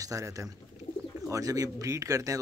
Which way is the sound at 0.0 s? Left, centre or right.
Right.